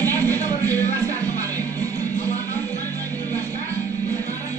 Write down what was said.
Kita baru dibebaskan kemarin. Awal tahun kemarin mulai dibebaskan. Sekarang.